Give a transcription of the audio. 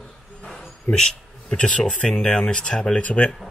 We'll just sort of thin down this tab a little bit.